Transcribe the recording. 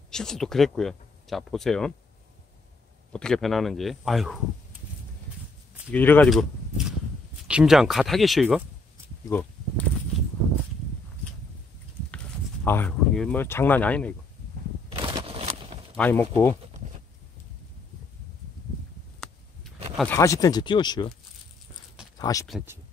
실제도 그랬고요. 자, 보세요. 어떻게 변하는지. 아유, 이게 이래가지고 김장 갓 하겠쇼, 이거? 이거. 아유, 이게 뭐 장난이 아니네, 이거. 많이 먹고 한 40cm 띄웠슈. 40cm.